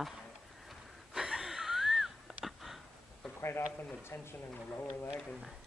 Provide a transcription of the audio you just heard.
But quite often the tension in the lower leg and